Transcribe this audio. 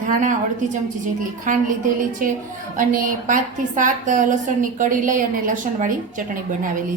ધાણા, અડધી ચમચી જેટલી ખાંડ લીધેલી છે અને 5થી 7 લસણની કળી લઈ અને લસણવાળી ચટણી બનાવેલી.